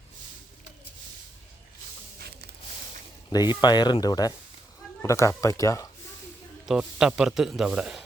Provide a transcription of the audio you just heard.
ഈ പയറുണ്ട് ഇവിടെ, ഇവിടെ കപ്പയ്ക്ക, തൊട്ടപ്പുറത്ത് ഇതവിടെ.